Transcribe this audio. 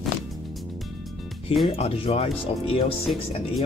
Here are the drives of EL6 and